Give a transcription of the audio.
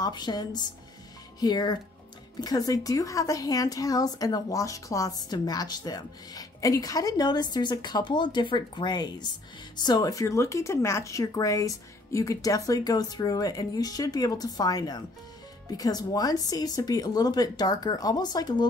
Options here, because they do have the hand towels and the washcloths to match them. And you kind of notice there's a couple of different grays. So if you're looking to match your grays, you could definitely go through it and you should be able to find them, because one seems to be a little bit darker, almost like a little